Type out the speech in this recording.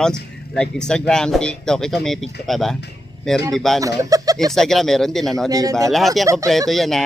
Like Instagram, TikTok. Ikaw may TikTok ka ba? Meron, di ba, no? Instagram, meron din, ano, di ba? Lahat yan, kompleto yan, ha?